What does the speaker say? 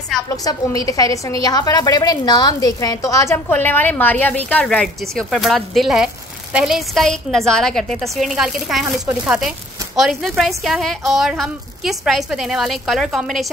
आप लोग सब उम्मीद खैरियत से होंगे। यहाँ पर आप बड़े बड़े नाम देख रहे हैं, तो आज हम खोलने वाले मारिया बी का रेड, जिसके ऊपर बड़ा दिल है। पहले इसका एक नज़ारा करते हैं, तस्वीर निकाल के दिखाएं, हम इसको दिखाते हैं ओरिजिनल प्राइस क्या है और हम किस प्राइस पर देने वाले हैं, कलर कॉम्बिनेशन।